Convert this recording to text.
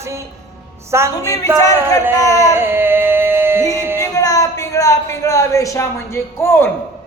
तुम्ही विचार करता, ही पिंगळा पिंगळा पिंगळा वेशा म्हणजे कोण?